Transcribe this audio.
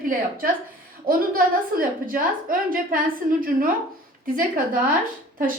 Pile yapacağız. Onu da nasıl yapacağız? Önce pensin ucunu dize kadar taşı.